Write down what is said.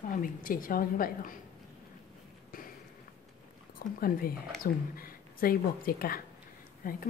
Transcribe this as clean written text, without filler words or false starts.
Mình chỉ cho như vậy thôi, không cần phải dùng dây buộc gì cả. Đấy.